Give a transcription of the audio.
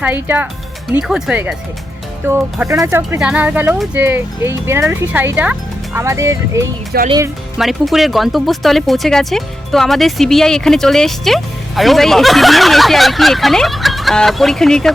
শাড়িটা নিখোঁজ হয়ে গেছে। তো ঘটনাচক্রে জানা গেল যে এই বেনারসি শাড়িটা আমাদের এই জলের মানে পুকুরের গন্তব্যস্থলে পৌঁছে গেছে। তো আমাদের সিবিআই এখানে চলে এসছে। সিবিআই এসে আর কি এখানে পরীক্ষা নিরীক্ষা।